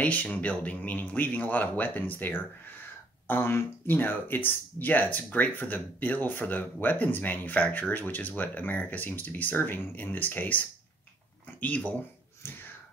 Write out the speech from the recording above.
Nation building, meaning leaving a lot of weapons there. You know, it's great for the bill for the weapons manufacturers, which is what America seems to be serving in this case. Evil.